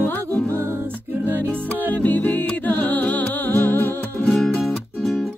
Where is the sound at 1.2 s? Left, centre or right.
Right.